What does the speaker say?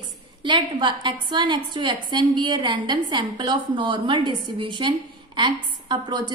Let x1, x2, xn be a random sample of normal distribution. X approaches